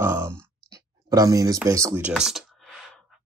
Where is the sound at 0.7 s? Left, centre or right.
Centre.